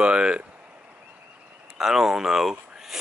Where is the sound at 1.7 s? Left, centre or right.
Centre.